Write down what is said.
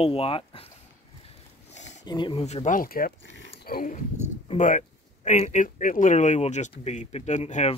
Lot. You need to move your bottle cap. Oh, but I mean, it literally will just beep. It doesn't have